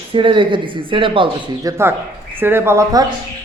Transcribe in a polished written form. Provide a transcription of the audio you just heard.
ছেড়ে রেখে দিছি, ছেড়ে পালতেছি যে থাক, ছেড়ে পালা থাক।